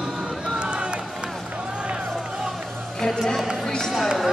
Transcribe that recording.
Cadet Freestyler.